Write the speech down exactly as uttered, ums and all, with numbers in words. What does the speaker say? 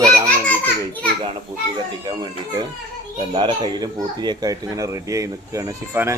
വരാൻ വേണ്ടിയിട്ട് വെയിറ്റ് ചെയ്താണ് പൂത്തിരി കത്തിക്കാൻ വേണ്ടിയിട്ട്. എല്ലാവരുടെ കയ്യിലും പൂത്തിരിയൊക്കെ ആയിട്ട് ഇങ്ങനെ റെഡിയായി നിൽക്കുകയാണ്. ഷിഫാനെ.